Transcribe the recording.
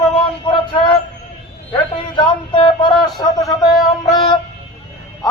ভবন করেছে, এটি জানতে পারার সাথে সাথে আমরা।